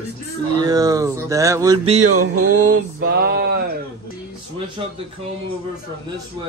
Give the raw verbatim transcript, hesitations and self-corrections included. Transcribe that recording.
Yo, that would be a whole vibe. Switch up the comb over from this way.